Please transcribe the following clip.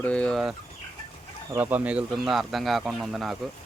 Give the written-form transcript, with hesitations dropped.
రూపాయి మిగులుతుందో అర్థం కాకుండా ఉంది నాకు.